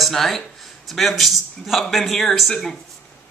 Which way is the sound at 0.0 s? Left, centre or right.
Centre.